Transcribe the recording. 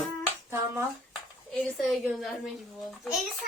Tamam. Elisa'ya gönderme gibi oldu. Elisa.